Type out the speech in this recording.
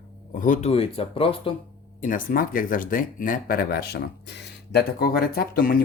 Готується просто і на смак, як завжди, не перевершено. Для такого рецепту мені